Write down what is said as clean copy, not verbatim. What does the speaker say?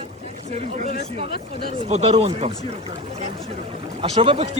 Обов'язково з З подарунком. Подарунком. А що ви б хотіли?